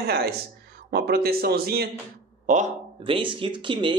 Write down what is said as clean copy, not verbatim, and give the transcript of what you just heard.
Reais. Uma proteçãozinha, ó, vem escrito Kimei.